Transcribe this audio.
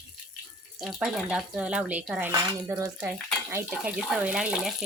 पहिल्यांदाच लावले करायला आणि दररोज काय आयतं खायची सवय लागलेली असते.